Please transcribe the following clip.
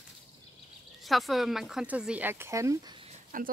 Ich hoffe, man konnte sie erkennen.